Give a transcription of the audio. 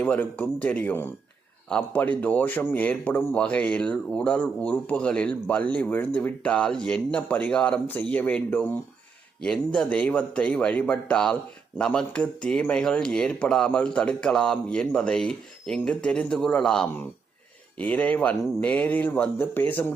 அனைவருக்கும் தெரியும். அப்படி தோஷம் ஏற்படும் வகையில் உடல் உறுப்புகளில் பல்லி விழுந்துவிட்டால் என்ன பரிகாரம் செய்ய வேண்டும், எந்த தெய்வத்தை வழிபட்டால் நமக்கு தீமைகள் ஏற்படாமல் தடுக்கலாம் என்பதை இங்கு தெரிந்து கொள்ளலாம். இறைவன் நேரில் வந்து பேச.